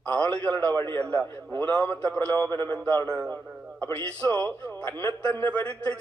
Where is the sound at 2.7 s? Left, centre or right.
Centre.